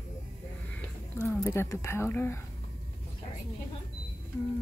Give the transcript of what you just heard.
Oh, they got the powder. Sorry.